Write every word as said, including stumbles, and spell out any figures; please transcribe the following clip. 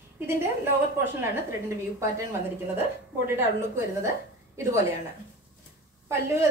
ഇതിന്റെ ലോവർ പോർഷനിലാണ് ത്രെഡിന്റെ we've pattern വന്നിരിക്കുന്നത്. ബോഡിയുടെ ഔട്ട്ലുക്ക് വരുന്നത് ഇതുപോലെയാണ്. പല്ലു.